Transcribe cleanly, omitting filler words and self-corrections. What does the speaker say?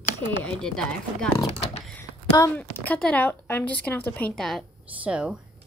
Okay, I did that. I forgot to cut that out. I'm just gonna have to paint that. So.